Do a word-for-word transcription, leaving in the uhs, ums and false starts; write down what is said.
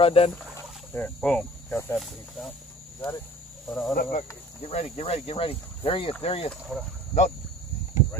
Right, Dad. There, boom. Got that piece out. You got it? Hold on, hold on. Look, look. Get ready, get ready, get ready. There he is, there he is. Hold on. No. Right.